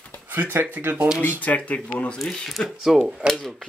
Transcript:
Fleet Tactical Bonus. Fleet Tactic Bonus ich. So, also.